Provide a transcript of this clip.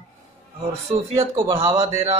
और सूफियत को बढ़ावा देना।